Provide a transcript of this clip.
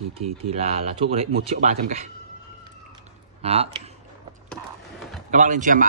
Thì là chốt vào đấy 1.300.000. Đó. Các bác lên cho em mã.